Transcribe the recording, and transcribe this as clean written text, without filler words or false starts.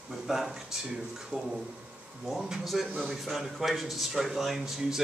We're back to core 1, was it, where we found equations of straight lines using